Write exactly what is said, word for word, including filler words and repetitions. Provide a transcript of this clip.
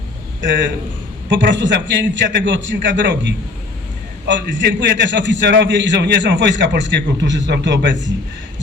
Po prostu zamknięcia tego odcinka drogi. O, dziękuję też oficerowie i żołnierzom Wojska Polskiego, którzy są tu obecni.